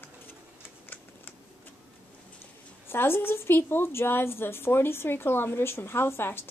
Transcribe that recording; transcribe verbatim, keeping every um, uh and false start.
Thousands of people drive the forty-three kilometers from Halifax.